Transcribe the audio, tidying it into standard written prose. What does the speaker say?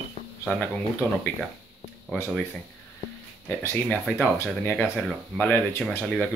Sarna con gusto no pica. O eso dicen. Sí, me ha afeitado, o sea, tenía que hacerlo, ¿vale? De hecho, me ha salido aquí.